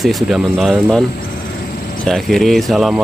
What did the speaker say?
Sudah menonton. Saya akhiri, salam.